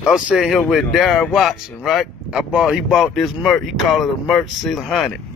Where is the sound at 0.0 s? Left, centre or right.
Centre.